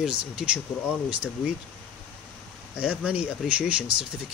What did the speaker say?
In teaching Quran with Tajweed. I have many appreciation certificates.